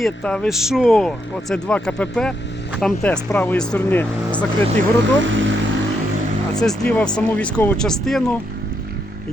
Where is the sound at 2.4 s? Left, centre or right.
Left.